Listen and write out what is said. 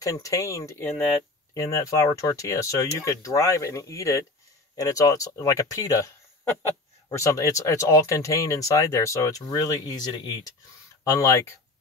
contained in that flour tortilla. So you could drive and eat it, and it's like a pita or something. It's all contained inside there, so it's really easy to eat. Unlike